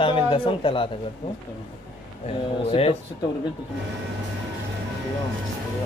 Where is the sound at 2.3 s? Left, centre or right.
Left.